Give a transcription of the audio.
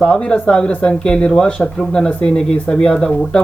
ಸಾವಿರ ಸಾವಿರ ಸಂಖ್ಯೆಯಲ್ಲಿರುವ ಶತ್ರುಘ್ನನ ಸೇನೆಗೆ ಸವಿಯಾದ ಊಟ.